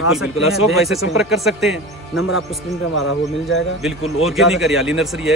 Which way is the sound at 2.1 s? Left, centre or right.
Left.